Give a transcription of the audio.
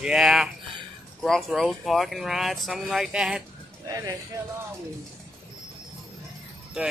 Yeah. Crossroads Park and Ride, something like that. Where the hell are we? The